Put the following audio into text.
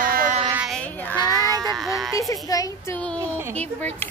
Hi! The buntis is going to give birth.